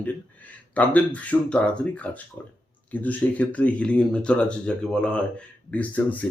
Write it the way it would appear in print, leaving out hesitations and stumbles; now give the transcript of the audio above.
তাদের ভীষণ তাড়াতাড়ি কাজ করে। কিন্তু সেই ক্ষেত্রে হিলিংয়ের মেথড আছে, যাকে বলা হয় ডিস্টেন্স।